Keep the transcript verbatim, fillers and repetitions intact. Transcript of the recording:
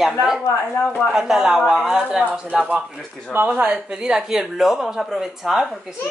El agua, el agua, Falta el agua, ahora traemos el agua. Vamos a despedir aquí el vlog, vamos a aprovechar porque si